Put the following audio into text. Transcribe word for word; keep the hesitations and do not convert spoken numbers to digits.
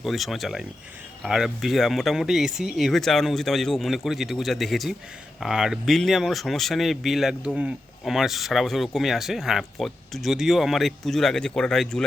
কোনো সময় চালাইনি। আর মোটামুটি এসি এইভাবে চালানো উচিত আমি যেটুকু মনে করি, যেটুকু যা দেখেছি। আর বিল নিয়ে আমার কোনো সমস্যা নেই, বিল একদম আমার সারা বছর ওরকমই আসে। হ্যাঁ, যদিও আমার এই পুজোর আগে যে করাটা হয় জুলাই।